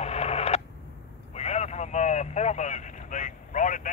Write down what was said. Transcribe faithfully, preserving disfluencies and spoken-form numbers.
We got it from uh, Foremost. They brought it down.